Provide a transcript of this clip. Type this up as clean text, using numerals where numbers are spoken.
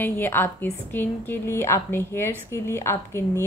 ये आपकी स्किन के लिए, अपने हेयर्स के लिए, आपके।